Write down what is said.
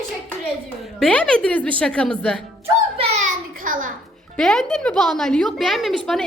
Teşekkür ediyorum. Beğenmediniz mi şakamızı? Çok beğendik hala. Beğendin mi Banu Ali? Yok, beğenmemiş bana.